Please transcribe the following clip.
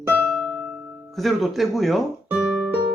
그대로 또 떼고요.